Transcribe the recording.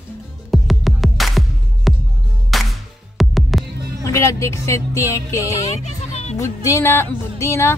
अगर आप देख सकते हैं कि बुदीना।